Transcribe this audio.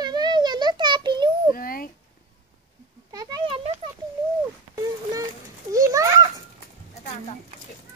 Maman, il y en a tapilou. Ouais. Papa, il y en a tapilou. Il est mort. Attends, attends.